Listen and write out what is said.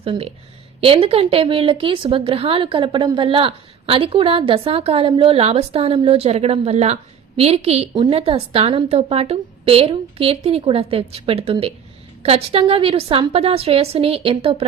ఎందుకంటే వీళ్ళకి శుభగ్రహాలు కలపడం వల్ల, అది కూడా దశాకాలంలో లాభస్థానంలో జరగడం వల్ల వీరికి ఉన్నత స్థానంతో పాటు పేరు కీర్తిని కూడా తెచ్చిపెడుతుంది. ఖచ్చితంగా వీరు సంపద శ్రేయస్సుని ఎంతో